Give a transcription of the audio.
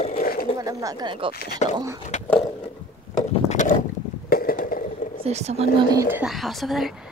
But I'm not gonna go up the hill. There's someone moving into the house over there.